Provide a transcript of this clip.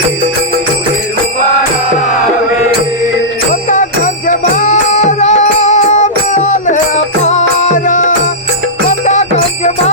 पुढे उभा राहावे. पताकांचे भार मिळाले अपार, पताकांचे.